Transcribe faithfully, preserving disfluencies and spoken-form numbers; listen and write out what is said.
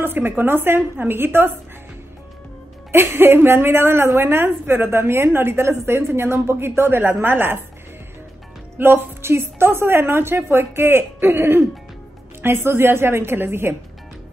Los que me conocen, amiguitos, me han mirado en las buenas, pero también ahorita les estoy enseñando un poquito de las malas. Lo chistoso de anoche fue que estos días ya ven que les dije.